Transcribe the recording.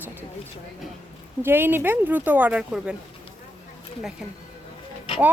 যেই নেবেন দ্রুত অর্ডার করবেন। দেখেন।